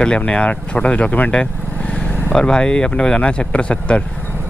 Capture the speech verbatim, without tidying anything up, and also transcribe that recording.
कर लिया हमने यार, छोटा सा डॉक्यूमेंट है। और भाई अपने को जाना है सेक्टर सत्तर।